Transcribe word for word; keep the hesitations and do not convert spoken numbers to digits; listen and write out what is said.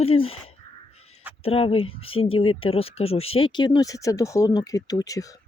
Будемо трави всі ділити, розкажу ще, які відносяться до холодноквітучих.